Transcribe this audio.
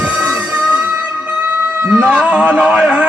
না নয়।